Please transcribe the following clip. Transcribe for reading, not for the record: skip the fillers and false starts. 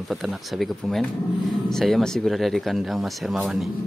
Peternak Sapi Kebumen. Saya masih berada di kandang Mas Hermawan nih.